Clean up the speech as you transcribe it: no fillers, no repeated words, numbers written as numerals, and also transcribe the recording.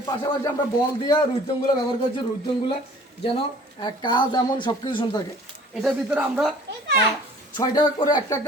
পাশাপাশি আমরা বল দিয়ে রুইতনগুলো ব্যবহার করছি, রুইতনগুলো যেন কাজ এমন সব কিছু সুন্দর থাকে। এটার ভিতরে আমরা 6টা করে একটা একটা।